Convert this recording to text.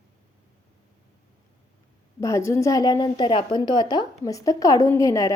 भाजून झाल्यानंतर आपण तो आता मस्त काढून घेणार.